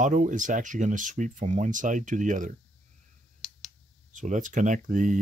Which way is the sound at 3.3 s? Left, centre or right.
Centre.